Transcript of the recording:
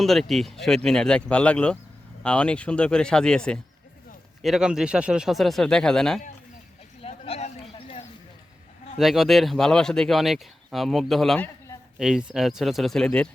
সুন্দর একটি শহীদ মিনার, যাক ভালো লাগলো। অনেক সুন্দর করে সাজিয়েছে। এরকম দৃশ্য আসলে সচরাচর দেখা যায় না। যাক, ওদের ভালোবাসা দেখে অনেক মুগ্ধ হলাম এই ছোট ছোট ছেলেদের।